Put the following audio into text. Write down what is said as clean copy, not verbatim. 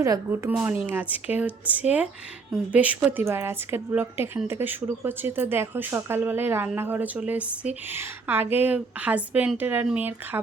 Good morning. আজকে হচ্ছে বৃহস্পতিবার। আজকের ব্লগটা এখান থেকে শুরু করছি। তো দেখো, সকালবেলায় রান্নাঘরে চলে এসেছি। আগে হাজব্যান্ডের আর মেয়ের খাবার।